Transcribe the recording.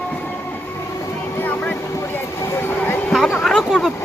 আরো করবো।